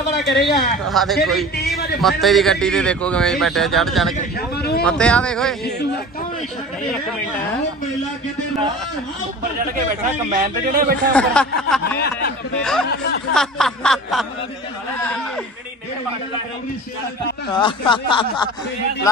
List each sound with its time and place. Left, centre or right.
0.3 s speech: left
0.8 s speech: centre
4.4 s vehicle: left
4.8 s speech: centre
10.3 s a man's voice: right
11.1 s speech: centre
13.3 s speech: centre
17.5 s speech: centre